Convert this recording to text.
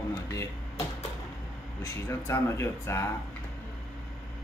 No ces kuv siv txab txab no coj txav.